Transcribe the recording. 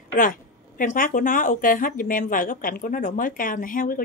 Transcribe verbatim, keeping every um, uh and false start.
Rồi, khoen khóa của nó ok hết giùm em và góc cạnh của nó độ mới cao nè ha quý cô.